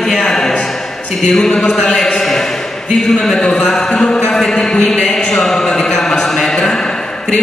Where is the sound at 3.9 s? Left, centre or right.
Centre.